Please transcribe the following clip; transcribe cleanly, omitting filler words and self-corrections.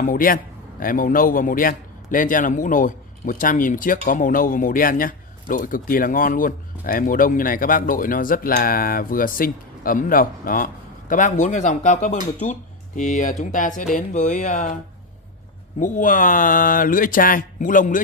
Màu đen. Đấy, màu nâu và màu đen. Lên cho em là mũ nồi 100.000 một chiếc, có màu nâu và màu đen nhá. Đội cực kỳ là ngon luôn. Đấy, mùa đông như này các bác đội nó rất là vừa xinh, ấm đầu. Đó. Các bác muốn cái dòng cao cấp hơn một chút thì chúng ta sẽ đến với mũ lưỡi chai, mũ lông lưỡi.